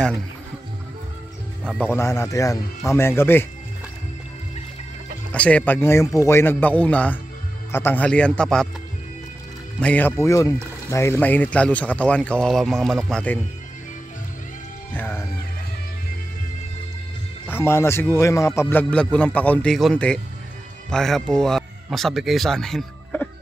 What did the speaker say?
Yan. Mabakunahan natin yan mamayang gabi. Kasi pag ngayon po kayo nagbakuna, katanghalian tapat, mahirap po yun. Dahil mainit lalo sa katawan, kawawa mga manok natin. Yan. Tama na siguro yung mga pa-vlog-vlog ko ng pakaunti-konti para po masabi kayo sa amin.